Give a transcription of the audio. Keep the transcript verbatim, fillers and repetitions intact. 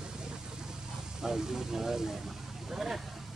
Ờ,